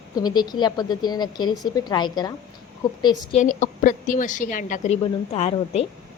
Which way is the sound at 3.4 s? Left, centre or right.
Left.